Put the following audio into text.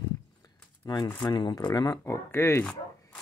No hay ningún problema. Ok.